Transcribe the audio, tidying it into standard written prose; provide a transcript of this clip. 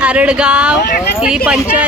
आरडगाव ही panchayat.